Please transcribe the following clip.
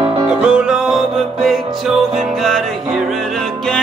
I roll over Beethoven, gotta hear it again.